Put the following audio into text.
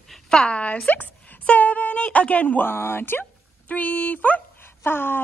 5, 6, 7, 8. Again, 1, 2, 3, 4, 5.